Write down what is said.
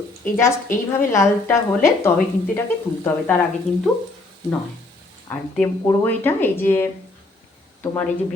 এই জাস্ট এইভাবে লালটা হলে তবে কিন্তু এটাকে তুলতে হবে, তার আগে কিন্তু নয়। আর করবো এটা এই যে তোমার এই যে।